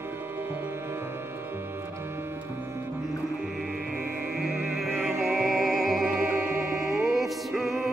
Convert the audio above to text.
И на все.